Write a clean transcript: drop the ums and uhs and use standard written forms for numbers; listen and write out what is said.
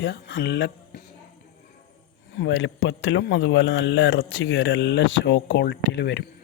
നല്ല വലിപ്പത്തിലും അതുപോലെ നല്ല ഇറച്ചി കയറി നല്ല ഷോ ക്വാളിറ്റിയിൽ വരും.